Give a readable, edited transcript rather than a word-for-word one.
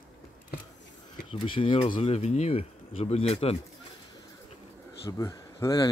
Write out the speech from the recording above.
Żeby się nie rozlewiniły, żeby nie ten, żeby lenia.